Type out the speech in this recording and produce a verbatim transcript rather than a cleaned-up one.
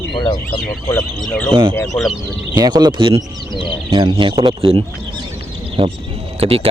คนละกำหนดคนละผืนเราลงแค่คนละผืน แหคนละผืน เนี่ย งานแหคนละผืน ครับกติกา